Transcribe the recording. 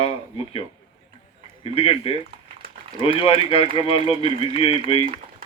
ముఖ్యం. ఎందుకంటే రోజువారీ కార్యక్రమాల్లో మీరు బిజీ అయిపోయి.